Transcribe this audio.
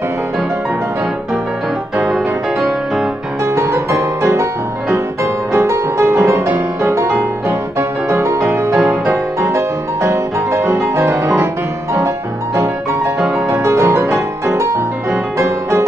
(no speech)